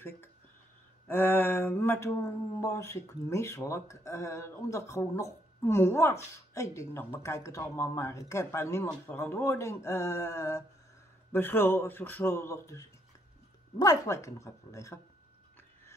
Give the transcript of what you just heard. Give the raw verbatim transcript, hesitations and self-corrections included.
Ik. Uh, maar toen was ik misselijk, uh, omdat ik gewoon nog moe was. Ik denk, nou, bekijk het allemaal maar. Ik heb aan niemand verantwoording uh, verschuldigd, dus ik blijf lekker nog even liggen.